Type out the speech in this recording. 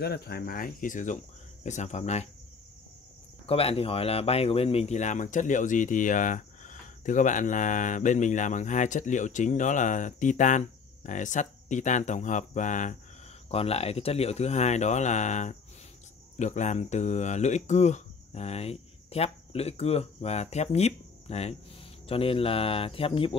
Rất là thoải mái khi sử dụng cái sản phẩm này. Các bạn thì hỏi là bay của bên mình thì làm bằng chất liệu gì, thì thưa các bạn là bên mình làm bằng hai chất liệu chính, đó là titan, đấy, sắt titan tổng hợp, và còn lại cái chất liệu thứ hai đó là được làm từ lưỡi cưa, đấy, thép lưỡi cưa và thép nhíp. Đấy, cho nên là thép nhíp.